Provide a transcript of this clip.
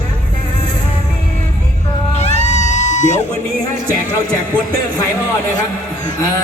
เดี๋ยววันนี้ฮะแจกเราแจกโปสเตอร์ขายอ้อนะครับ